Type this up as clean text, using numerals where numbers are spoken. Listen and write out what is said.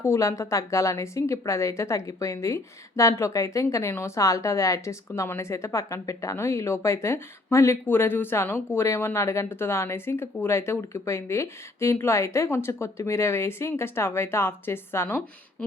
కూలంతా తగ్గాలనేసి. ఇంక ఇప్పుడు అదైతే తగ్గిపోయింది. దాంట్లోకైతే ఇంకా నేను సాల్ట్ అది యాడ్ చేసుకుందాం అనేసి అయితే పక్కన పెట్టాను. ఈ లోపైతే మళ్ళీ కూర చూసాను. కూర ఏమన్నా అడుగంటుతుందా అనేసి ఇంకా కూర అయితే ఉడికిపోయింది. దీంట్లో అయితే కొంచెం కొత్తిమీర వేసి ఇంకా స్టవ్ అయితే ఆఫ్ చేసేసాను.